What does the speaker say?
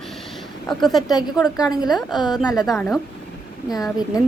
ഒക്കെ സെറ്റാക്കി കൊടുക്കുകയാണെങ്കിൽ നല്ലതാണ്. പിന്നെ.